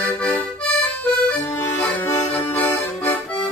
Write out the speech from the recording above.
(no speech)